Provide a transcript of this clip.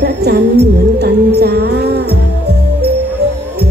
ระจันทร์เหมือนกันจ้า